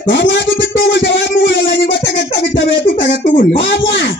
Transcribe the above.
Kabwatutik tugul chebo muguleldanyin ko tekekta kityo betut age tugul. Kobwat.